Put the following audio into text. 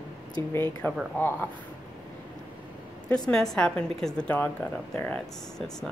duvet cover off. This mess happened because the dog got up there. That's not